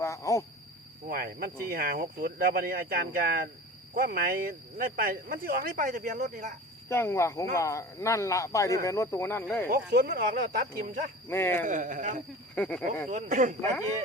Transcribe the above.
ว่าเอ้า ห่วยมัน4560แล้วบัดนี้อาจารย์ก็ความหมายในป้ายมันสิออกในป้ายทะเบียนรถนี่ละ จังว่าผมว่านั่นละป้ายทะเบียนรถตัวนั่นเลย 60มันออกแล้วตัดทิมซะ แม่น ครับ60 เมื่อกี้